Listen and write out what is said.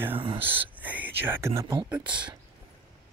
Is a Jack in the Pulpit.